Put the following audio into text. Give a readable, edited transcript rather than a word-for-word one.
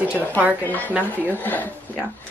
To the park and Matthew, but yeah.